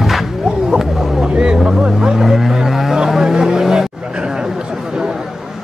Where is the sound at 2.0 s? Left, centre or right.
Centre.